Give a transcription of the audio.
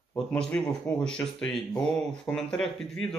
От, можливо, в кого що стоїть, бо в коментарях під відео.